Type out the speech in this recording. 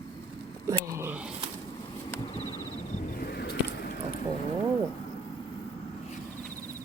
นี่ โอ้โห